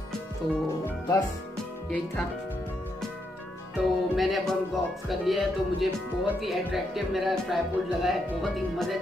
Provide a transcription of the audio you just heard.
तो बस यही था। तो मैंने अब अनबॉक्स कर लिया है, तो मुझे बहुत ही अट्रैक्टिव मेरा ट्राइपॉड लगा है, बहुत ही मज़े।